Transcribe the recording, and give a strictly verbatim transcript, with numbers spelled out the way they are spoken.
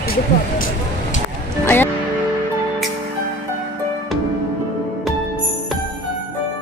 Ayan.